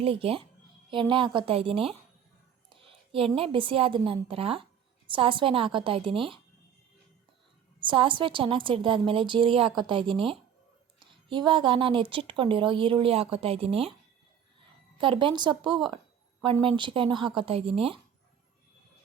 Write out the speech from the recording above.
ಇಲ್ಲಿಗೆ ಎಣ್ಣೆ ಹಾಕೋತಾ ಇದ್ದೀನಿ. ಎಣ್ಣೆ ಬಿಸಿಯಾದ ನಂತರ ಸಾಸಿವೆನ ಹಾಕೋತಾ ಇದ್ದೀನಿ. ಸಾಸಿವೆ ಚೆನ್ನಾಗಿ ಸಿಡ್ದಾದ್ಮೇಲೆ ಜೀರಿಗೆ ಹಾಕೋತಾ ಇದ್ದೀನಿ. ಇವಾಗ ನಾನು ಹೆಚ್ಚಿಟ್ಕೊಂಡಿರೋ ಈರುಳ್ಳಿ ಹಾಕೋತಾ ಇದ್ದೀನಿ. ಕರ್ಬೇವಿನ ಸೊಪ್ಪು, ಒಣಮೆಣ್ಸಿಕಾಯಿನೂ ಹಾಕೋತಾ ಇದ್ದೀನಿ.